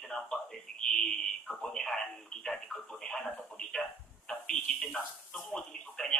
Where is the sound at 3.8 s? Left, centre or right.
Centre.